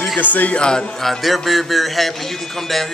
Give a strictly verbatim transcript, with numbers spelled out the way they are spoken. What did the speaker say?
You can see uh, uh, they're very, very happy. You can come down here.